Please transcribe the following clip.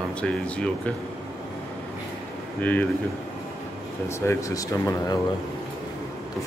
से इजी होके। ये देखिए ऐसा एक सिस्टम बनाया हुआ है। तो।